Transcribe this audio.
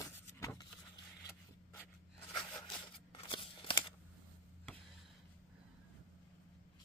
(no speech)